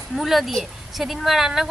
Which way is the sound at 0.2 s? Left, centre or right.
Centre.